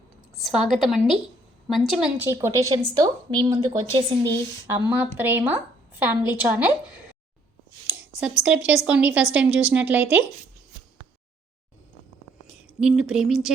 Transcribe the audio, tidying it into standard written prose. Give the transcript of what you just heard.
స్వాగతం అండి. మంచి మంచి కొటేషన్స్తో మీ ముందుకు వచ్చేసింది అమ్మ ప్రేమ family channel. Subscribe చేసుకోండి ఫస్ట్ టైం చూసినట్లయితే. నిన్ను ప్రేమించే.